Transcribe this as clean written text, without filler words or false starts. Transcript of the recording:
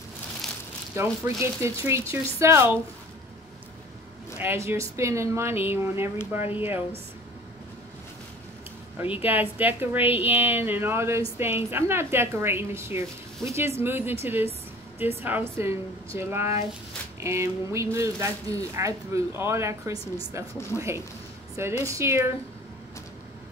Don't forget to treat yourself as you're spending money on everybody else. Are you guys decorating and all those things? I'm not decorating this year. We just moved into this house in July, and when we moved, I threw all that Christmas stuff away. So this year,